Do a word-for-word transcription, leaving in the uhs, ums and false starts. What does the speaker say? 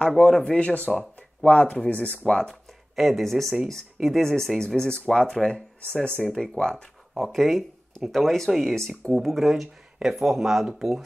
Agora veja só, quatro vezes quatro é dezesseis e dezesseis vezes quatro é sessenta e quatro, ok? Então é isso aí, esse cubo grande é formado por